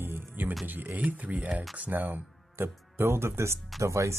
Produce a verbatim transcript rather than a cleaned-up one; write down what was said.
Umidigi A three X. Now, the build of this device